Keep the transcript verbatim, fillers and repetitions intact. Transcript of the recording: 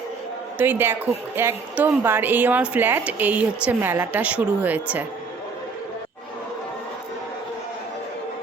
তো এই দেখো একদম বার, এই আমার ফ্ল্যাট, এই হচ্ছে মেলাটা শুরু হয়েছে।